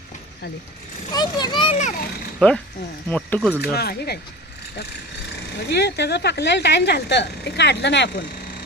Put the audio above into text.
खाली. होय, मोठं कुजलं. हा, हे काय म्हणजे त्याचा पाकलेला टाइम झालतं, ते काढलं नाही आपण.